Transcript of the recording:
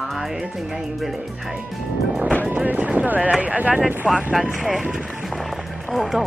嘅，一陣間影俾你睇。我終於出咗嚟啦！而家家姐刮緊車，我好凍。